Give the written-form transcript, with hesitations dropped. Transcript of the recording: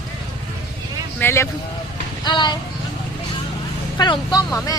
แม่เรียก อะไร ขนมต้มเหรอแม่